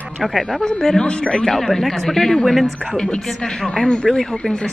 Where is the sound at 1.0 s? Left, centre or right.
Left.